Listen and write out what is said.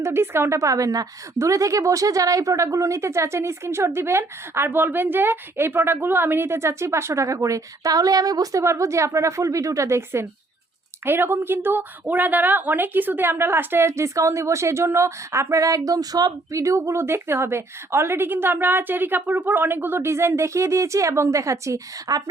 ডিসকাউন্টটা পাবেন না। দূরে থেকে বসে যারা এই প্রোডাক্টগুলো নিতে চাচ্ছেন, স্ক্রিনশট দিবেন আর বলবেন যে এই প্রোডাক্টগুলো আমি নিতে চাচ্ছি 500 টাকা করে, তাহলে আমি বুঝতে পারবো যে আপনারা ফুল ভিডিওটা দেখছেন। এইরকম কিন্তু ওরা দ্বারা অনেক কিছুতে আমরা লাস্টে ডিসকাউন্ট দিব, সেজন্য আপনারা একদম সব ভিডিওগুলো দেখতে হবে। অলরেডি কিন্তু আমরা চেরি কাপড়ের উপর অনেকগুলো ডিজাইন দেখিয়ে দিয়েছি এবং দেখাচ্ছি।